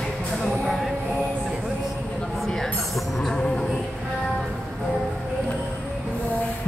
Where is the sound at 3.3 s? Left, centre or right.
Centre.